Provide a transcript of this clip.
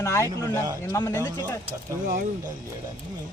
నాయకులు మమ్మల్ని ఎందుకు చట్టం అది చేయడానికి మేము.